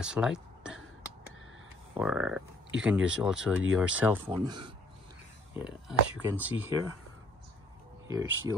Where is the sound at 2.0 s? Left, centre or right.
Centre.